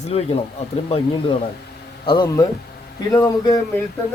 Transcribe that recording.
വെക്കണം, അത്രയും ഭംഗിയുണ്ട് കാണാൻ. അതൊന്ന്. പിന്നെ നമുക്ക് മിൽട്ടന്റെ.